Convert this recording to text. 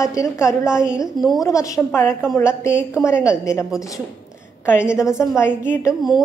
കാറ്റിൽ കരുളായിയിൽ 100 വർഷം പഴക്കമുള്ള തേക്ക് മരങ്ങൾ നിലംപൊതിച്ചു. കഴിഞ്ഞ ദിവസം വൈകിട്ടും